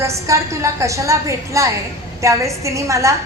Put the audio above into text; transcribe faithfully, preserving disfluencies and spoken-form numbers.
पुरस्कार तुला कशाला भेटला आहे, त्यावेळेस तिने मला.